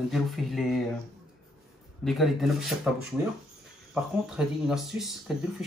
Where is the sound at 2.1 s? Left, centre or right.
Centre.